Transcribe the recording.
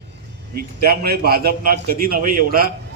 त्यामुळे भाजपना कधी नव्हे एवढा.